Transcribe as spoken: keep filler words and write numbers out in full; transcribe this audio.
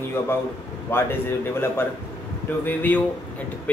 You about what is a developer. To review it.